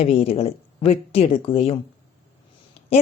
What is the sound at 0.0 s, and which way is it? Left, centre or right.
Speech, left.